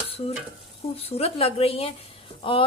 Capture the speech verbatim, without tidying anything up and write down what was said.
खूबसूरत लग रही हैं। और।